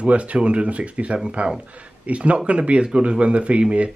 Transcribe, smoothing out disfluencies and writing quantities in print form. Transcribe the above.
Worth £267. It's not going to be as good as when the Femia